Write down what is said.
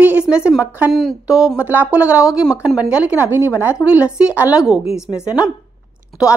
इसमें से मक्खन तो मतलब आपको लग रहा होगा कि मक्खन बन गया, लेकिन अभी नहीं बनाया, थोड़ी लस्सी अलग होगी इसमें से ना। तो।